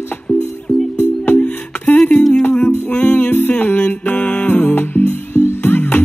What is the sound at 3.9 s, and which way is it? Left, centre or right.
Mantra, left.